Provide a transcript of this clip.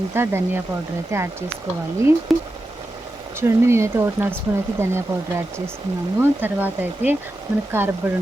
ధనియా powder అయితే add చేసుకోవాలి. చూడండి, నేనైతే 1.5 స్పూన్ అయితే ధనియా పౌడర్ యాడ్ చేసుకున్నాను. తర్వాత అయితే మనకు కారపొడి.